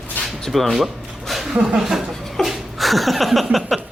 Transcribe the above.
집에 가는 거야?